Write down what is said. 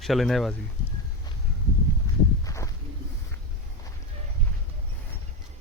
રિક્ષા લઈને આવ્યા છીએ.